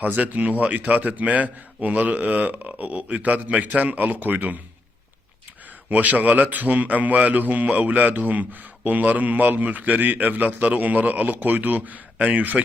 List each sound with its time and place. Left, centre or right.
0.0 s a man's voice: right
5.9 s a man's voice: right